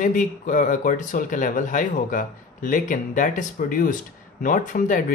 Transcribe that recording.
भी कॉर्टिसोल का level high होगा, लेकिन that is produced not from the